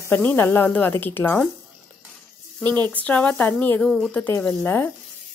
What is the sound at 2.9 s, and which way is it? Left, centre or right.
Speech, centre.